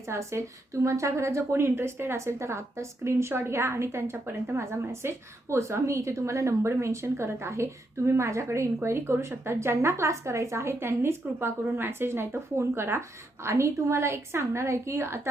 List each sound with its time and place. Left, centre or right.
0.1 s a woman's voice: right